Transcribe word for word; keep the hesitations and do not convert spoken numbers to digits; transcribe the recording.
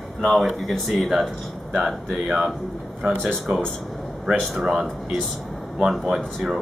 Now you can see that that the uh, Francesco's restaurant is one point zero.